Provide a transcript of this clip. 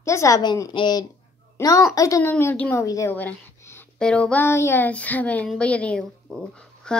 Ya saben, no, este no es mi último video, ¿verdad? Pero vaya, saben, voy a dibujar.